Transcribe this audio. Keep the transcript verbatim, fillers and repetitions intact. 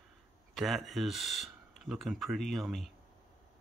That is looking pretty yummy.